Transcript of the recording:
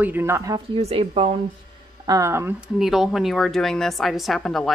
You do not have to use a bone needle when you are doing this. I just happen to